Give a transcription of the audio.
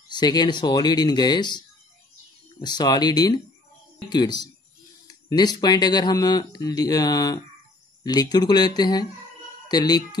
Second solid in gas, solid in liquids. Next point, अगर हम liquid को लेते हैं तो लिक्विड।